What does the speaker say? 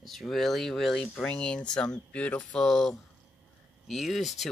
It's really, really bringing some beautiful views to